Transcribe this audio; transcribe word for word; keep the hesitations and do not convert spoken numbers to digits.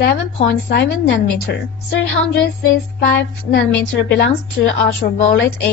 Seven point seven nanometer. three hundred sixty-five nanometer belongs to ultraviolet A.